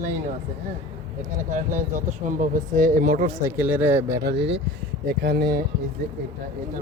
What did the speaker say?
লাইনও আছে। হ্যাঁ, এখানে কারেন্ট লাইন যত সম্ভব হচ্ছে এই মোটর সাইকেলের ব্যাটারি এখানে এই যে এটা।